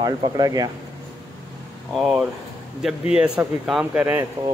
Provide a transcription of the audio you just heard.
Fault पकड़ा गया। और जब भी ऐसा कोई काम करें तो।